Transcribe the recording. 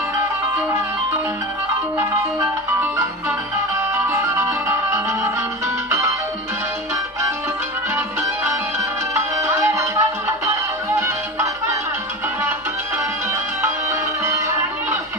A ver, las palmas, las palmas, las palmas. Para aquellos que